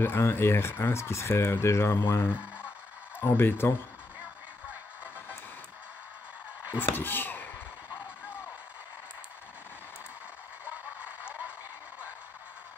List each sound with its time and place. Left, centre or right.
0.0 s speech: left
6.8 s speech: left
11.0 s a sound: right